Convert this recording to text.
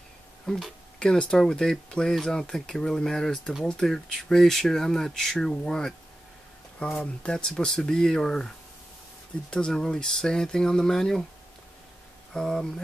I'm gonna start with 8 blades. I don't think it really matters. The voltage ratio, I'm not sure what that's supposed to be, or it doesn't really say anything on the manual.